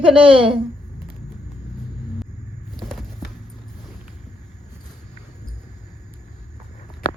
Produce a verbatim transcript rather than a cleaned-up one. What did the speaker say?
এখানে।